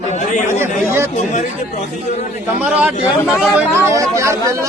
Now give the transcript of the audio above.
આજે ભૈયા તમારો આ ડેમ નતો બન્યો ને ત્યાર પહેલા.